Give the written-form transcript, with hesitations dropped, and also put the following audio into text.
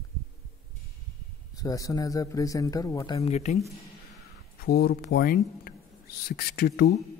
So as soon as I press enter, what I am getting? 4.62.